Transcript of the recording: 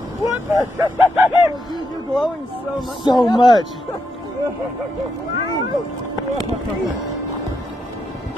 What the heck? Oh, dude, you're glowing so much. So much.